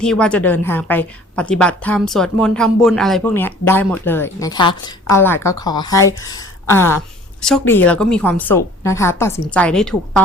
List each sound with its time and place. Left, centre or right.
0.0 s a woman's voice: centre